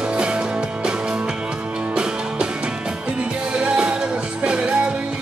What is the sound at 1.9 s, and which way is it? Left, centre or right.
Music, centre.